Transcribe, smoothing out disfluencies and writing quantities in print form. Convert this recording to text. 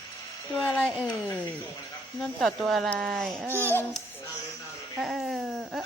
ตัวอะไรเอ่ยนนท์ต่อตัวอะไร เออ เออเออ